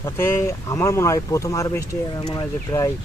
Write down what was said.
তাতে আমার মনে হয় প্রথম হারভেস্টে আমার মনে হয় যে প্রায়